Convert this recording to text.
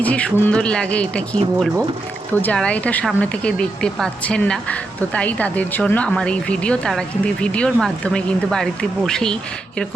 যে সুন্দর লাগে এটা কি বলবো। তো যারা এটা সামনে থেকে দেখতে পাচ্ছেন না, তো তাই তাদের জন্য আমার এই ভিডিও। তারা কিন্তু এই ভিডিওর মাধ্যমে কিন্তু বাড়িতে বসেই এরকম।